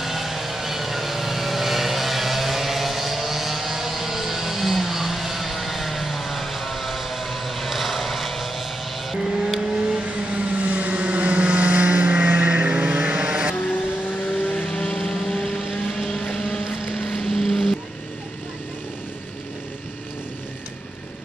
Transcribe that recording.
(no speech)